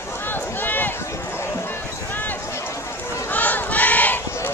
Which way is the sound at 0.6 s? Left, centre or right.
Left.